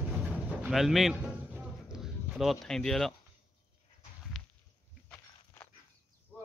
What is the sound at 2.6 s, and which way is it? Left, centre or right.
Speech, centre.